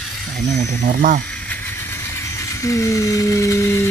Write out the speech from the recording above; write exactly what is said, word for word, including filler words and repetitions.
Nah, ini mode normal.